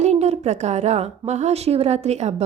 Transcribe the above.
Calendar ಪ್ರಕಾರ ಮಹಾಶಿವರಾತ್ರಿ ಹಬ್ಬ.